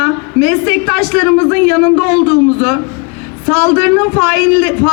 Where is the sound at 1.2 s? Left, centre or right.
Left.